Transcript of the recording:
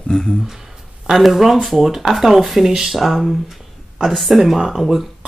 And in Romford, after we finished at the cinema and we